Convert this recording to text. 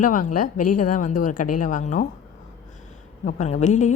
உள்ளே வாங்கலை, வெளியில் தான் வந்து ஒரு கடையில் வாங்கினோம். இங்கே பாருங்கள், வெளியிலையும்.